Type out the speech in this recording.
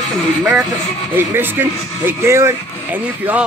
Hate America, hate Michigan, hate Gaylord, and you can all.